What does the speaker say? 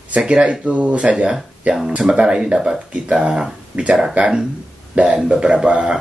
Saya kira itu saja yang sementara ini dapat kita bicarakan dan beberapa